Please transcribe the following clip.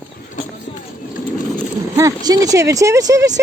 Heh, şimdi çevir, çevir, çevir, çevir.